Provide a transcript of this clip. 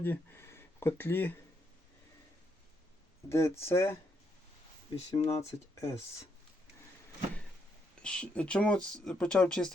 В котлі DC 18S. Чому почав чистити?